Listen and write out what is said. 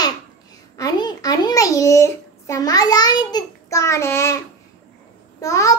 அண்மையில் சமாதானத்திற்கான.